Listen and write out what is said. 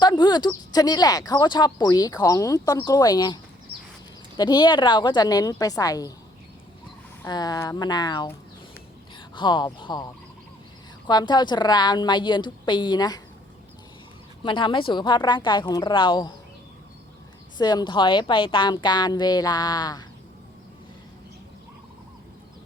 ต้นพืชทุกชนิดแหละเขาก็ชอบปุ๋ยของต้นกล้วยไง แต่ที่เราก็จะเน้นไปใส่ มะนาว หอบหอบ ความเฒ่าชรามันมาเยือนทุกปีนะ มันทำให้สุขภาพร่างกายของเรา เสื่อมถอยไปตามกาลเวลา